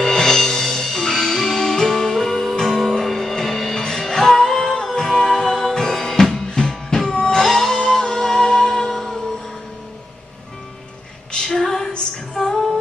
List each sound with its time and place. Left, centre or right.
0.0 s music: centre
11.3 s a sound: centre
11.9 s female singing: left